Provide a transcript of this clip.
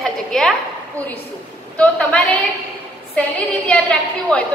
જગ્યા પૂરીશું. તો તમારે સહેલી રીત યાદ રાખવી હોય તો.